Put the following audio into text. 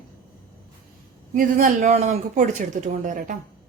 ഇനി ഇത് നല്ലോണം നമുക്ക് പൊടിച്ചെടുത്തിട്ട് കൊണ്ടുവരാം കേട്ടോ.